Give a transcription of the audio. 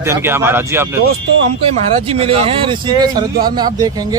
क्या महाराज जी आपने? दोस्तों हमको ये महाराज जी मिले हैं ऋषिकेश हरिद्वार में, आप देखेंगे।